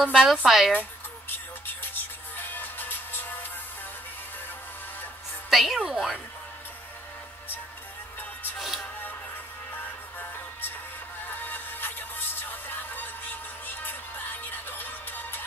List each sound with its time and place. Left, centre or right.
0.0 s a woman's voice: centre
1.7 s music: left
5.5 s a woman's voice: centre
8.5 s music: centre
9.8 s music: left